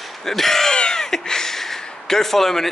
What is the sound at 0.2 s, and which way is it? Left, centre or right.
Speech, centre.